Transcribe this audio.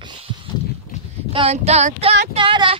Dun, dun, dun, da, da.